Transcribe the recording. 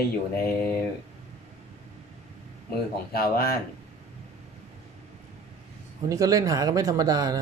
อยู่ใน มือของชาวบ้าน วันนี้ก็เล่นหากันไม่ธรรมดานะ